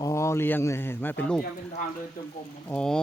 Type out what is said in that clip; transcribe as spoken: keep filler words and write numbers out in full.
อ๋อเรียงเนี่ยเห็นไหมเป็นรูป เรียงเป็นทางเดินจงกรม อ๋อ